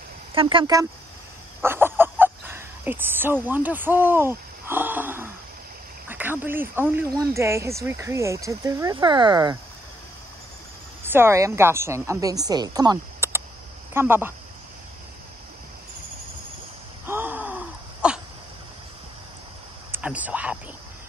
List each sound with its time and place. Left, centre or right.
0.3 s speech: centre
1.6 s fowl: centre
6.0 s speech: centre
11.1 s speech: centre
17.0 s wheeze: centre
19.9 s a sound: centre